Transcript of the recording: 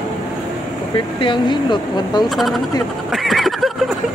250 ang hilot, 1,000 ang tip.